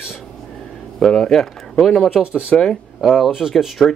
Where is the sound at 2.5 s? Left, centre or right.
Centre.